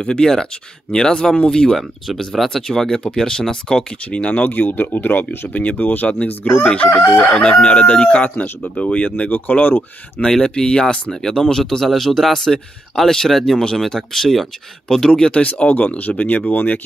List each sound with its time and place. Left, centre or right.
0.0 s speech: centre
1.8 s speech: centre
2.5 s speech: centre
4.1 s speech: left
4.5 s speech: left
6.6 s speech: left
10.4 s speech: centre
15.4 s speech: left